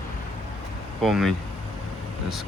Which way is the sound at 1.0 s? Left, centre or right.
Centre.